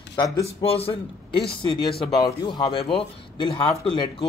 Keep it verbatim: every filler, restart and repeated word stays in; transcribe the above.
that this person is serious about you. However, they'll have to let go.